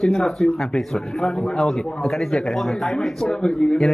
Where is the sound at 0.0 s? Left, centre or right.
Centre.